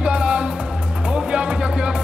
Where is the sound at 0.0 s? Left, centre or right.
Right.